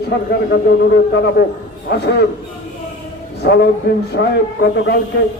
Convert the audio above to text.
সরকারের কাছে অনুরোধ জানাবো, আসুন সালাউদ্দিন সাহেব গতকালকে।